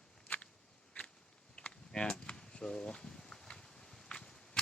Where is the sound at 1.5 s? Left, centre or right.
Centre.